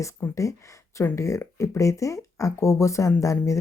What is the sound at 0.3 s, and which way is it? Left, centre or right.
Speech, left.